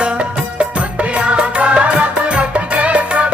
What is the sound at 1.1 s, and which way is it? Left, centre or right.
Music, right.